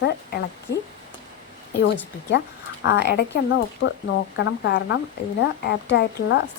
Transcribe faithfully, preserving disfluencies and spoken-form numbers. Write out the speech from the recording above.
ഇളക്കി യോജിപ്പിക്കുക. ഇടയ്ക്കൊന്ന് ഉപ്പ് നോക്കണം, കാരണം ഇതിന് ആപ്റ്റായിട്ടുള്ള.